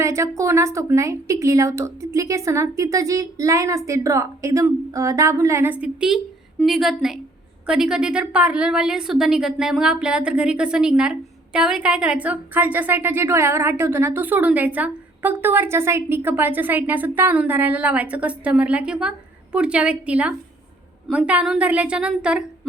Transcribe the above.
डोळ्याच्या कोन असतो की नाही, टिकली लावतो, तिथली केस ना, तिथं जी लाईन असते ड्रॉ एकदम दाबून लाईन असते, ती निघत नाही. कधी कधी तर पार्लरवाले सुद्धा निघत नाही, मग आपल्याला तर घरी कसं निघणार. त्यावेळी काय करायचं, खालच्या साईडला जे डोळ्यावर हात ठेवतो ना तो सोडून द्यायचा, फक्त वरच्या साईडनी कपाळच्या साईडने असं ताणून धरायला लावायचं कस्टमरला किंवा पुढच्या व्यक्तीला. मग ताणून धरल्याच्या नंतर.